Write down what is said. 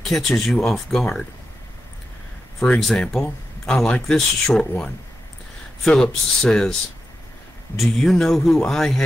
Catches you off guard. For example, I like this short one. Phillips says, "Do you know who I